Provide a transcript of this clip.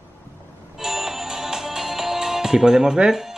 Aquí podemos ver.